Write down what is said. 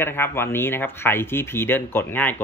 นะครับวันนี้นะครับใครที่พีเดิลกดง่ายกด